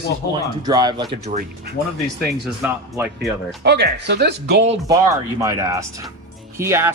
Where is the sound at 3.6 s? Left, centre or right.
Right.